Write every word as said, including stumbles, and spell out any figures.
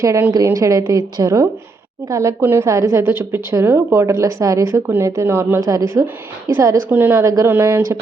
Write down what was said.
Shade and green shade అయితే ఇచ్చారు. ఇంకా అలాగే కొన్ని శారీస్ అయితే చూపించారు, బోర్డర్లెస్ శారీస్, కొన్ని అయితే నార్మల్ శారీస్. ఈ శారీస్ కొన్ని నా దగ్గర ఉన్నాయని చెప్పి.